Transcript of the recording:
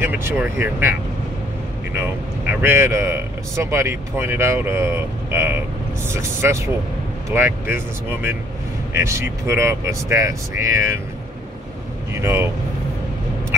Immature here now. You know, I read somebody pointed out a successful black businesswoman, and she put up a stat saying, you know,